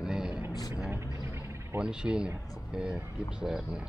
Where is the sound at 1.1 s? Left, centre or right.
Right.